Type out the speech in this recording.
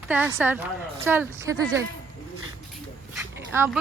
Sir চল খেতে যাই। আব্বু।